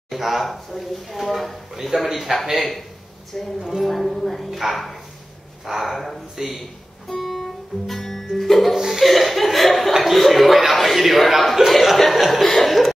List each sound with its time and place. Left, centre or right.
0.1 s a man's voice: centre
7.1 s music: centre
8.7 s laughter: centre
9.0 s chuckle: centre
9.9 s speech: centre